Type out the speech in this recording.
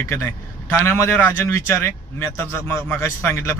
शक्यता आहे. ठाण्यामध्ये राजन विचारे, मी आता मगाशी सांगितलं.